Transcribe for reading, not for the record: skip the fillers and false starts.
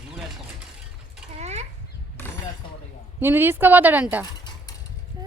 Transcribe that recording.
నిన్ను తీసుకుపోతాడంట.